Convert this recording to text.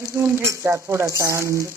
शिजवून घ्यायचा थोडासा.